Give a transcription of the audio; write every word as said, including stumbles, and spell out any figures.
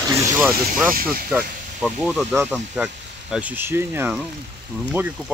Переживают и спрашивают, как погода, да, там, как ощущения. Ну, в море купаться.